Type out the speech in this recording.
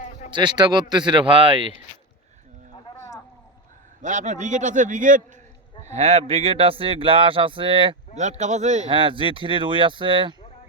চেষ্টা করতেছি রে ভাই। ভাই, আপনার ব্রিগেড আছে? ব্রিগেড? হ্যাঁ, ব্রিগেড আছে, গ্লাস আছে। ব্লাড কাপ আছে? হ্যাঁ, G3 রুই আছে।